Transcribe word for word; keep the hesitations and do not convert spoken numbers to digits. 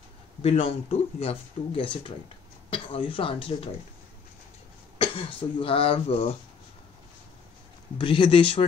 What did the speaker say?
belong to. You have to guess it right, or you have to answer it right. So you have uh, Brihadeshwar.